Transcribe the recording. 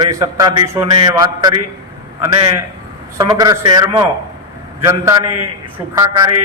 સત્તાધીશોને વાત કરી અને સમગ્ર શહેરમાં જનતાની સુખાકારી.